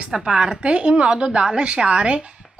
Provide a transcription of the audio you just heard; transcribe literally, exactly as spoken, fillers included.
Questa parte in modo da lasciare.